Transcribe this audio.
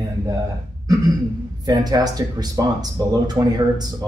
And fantastic response, below 20 hertz.